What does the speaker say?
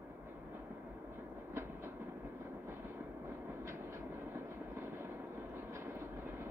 (no speech)